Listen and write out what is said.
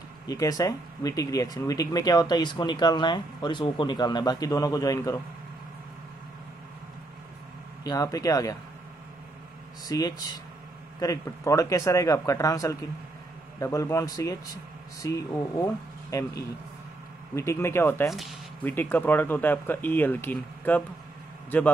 ये कैसा है? Wittig reaction. Wittig में क्या होता है, इसको निकालना है और इस ओ को निकालना है, बाकी दोनों को ज्वाइन करो। यहाँ पे क्या आ गया? CH, correct. Product कैसा रहेगा आपका? Trans alkene, double bond CH COOME। Wittig में क्या होता है? विटिग का प्रोडक्ट होता है आपका ई अल्किन। कब? जब।